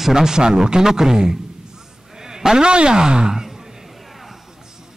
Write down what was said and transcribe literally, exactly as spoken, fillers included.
Será salvo. ¿Quién lo cree? ¡Aleluya!